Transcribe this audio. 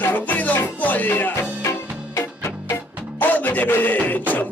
Выйду в поле. Он мне милее, чем